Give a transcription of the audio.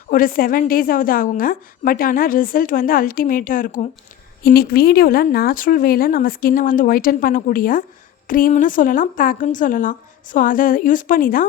ஒரு 7 டேஸ் ஆகுது ஆகுங்க. பட் ஆனால் ரிசல்ட் வந்து அல்டிமேட்டாக இருக்கும். இன்றைக்கி வீடியோவில் நேச்சுரல் வேல நம்ம ஸ்கின்னை வந்து ஒயிட்டன் பண்ணக்கூடிய க்ரீம்னு சொல்லலாம், பேக்குன்னு சொல்லலாம். ஸோ அதை யூஸ் பண்ணி தான்.